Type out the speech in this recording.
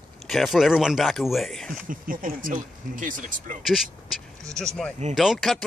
Careful, everyone back away. Until in case it explodes. Just Because it just might. Don't cut the